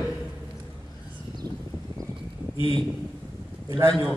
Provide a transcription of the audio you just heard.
Y el año